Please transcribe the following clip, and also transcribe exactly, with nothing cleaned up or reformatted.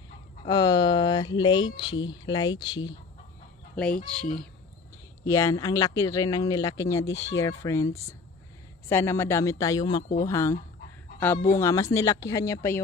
Uh, lychee, lychee, lychee. Yan, ang laki rin ng nilaki niya this year, friends. Sana madami tayong makuhang uh, bunga. Mas nilakihan niya pa yung